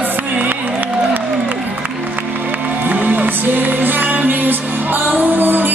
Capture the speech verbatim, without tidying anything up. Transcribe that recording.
Friend. He says I'm his only.